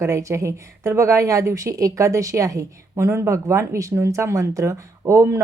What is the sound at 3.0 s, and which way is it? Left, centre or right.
A woman's voice, right.